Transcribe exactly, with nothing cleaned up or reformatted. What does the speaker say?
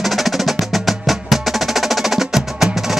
(no speech)